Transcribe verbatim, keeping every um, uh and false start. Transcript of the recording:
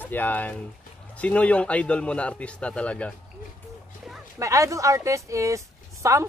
Yan. Sino yung idol mo na artista talaga? My idol artist is Sam.